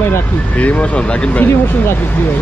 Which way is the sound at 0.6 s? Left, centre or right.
Left.